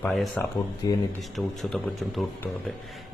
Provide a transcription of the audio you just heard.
পায়ে সাপোর্ট দিয়ে নির্দিষ্ট উচ্চতা পর্যন্ত উঠতে হবে।